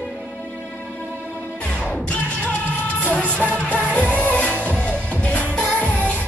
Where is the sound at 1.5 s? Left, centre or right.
Left.